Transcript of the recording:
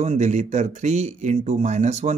दिली तर 3 into -1.